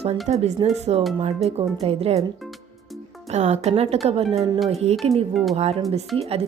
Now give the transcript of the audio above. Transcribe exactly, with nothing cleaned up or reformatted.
ಸ್ವಂತ ಬಿಸ್ನೆಸ್ಸು ಮಾಡಬೇಕು ಅಂತ ಇದ್ದರೆ ಕರ್ನಾಟಕವನ್ನು ಹೇಗೆ ನೀವು ಆರಂಭಿಸಿ ಅದಕ್ಕೆ.